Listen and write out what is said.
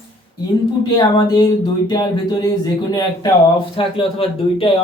ইনপুটে আমাদের দুইটার ভিতরে যে কোনো একটা অফ থাকলে অথবা দুইটাই।